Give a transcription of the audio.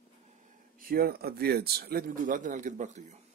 here at the edge. Let me do that and I'll get back to you.